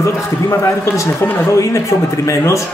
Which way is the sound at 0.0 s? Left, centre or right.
Left.